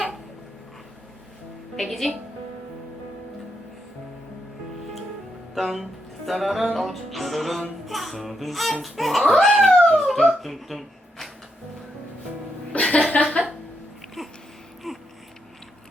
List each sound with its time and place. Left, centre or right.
1.8 s music: centre
5.5 s speech: centre
6.7 s music: centre
9.9 s speech: centre
12.8 s chuckle: left
14.2 s a sound: centre